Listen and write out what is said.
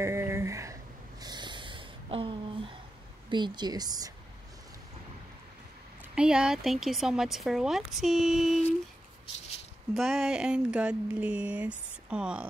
Videos. Yeah, thank you so much for watching. Bye and God bless all.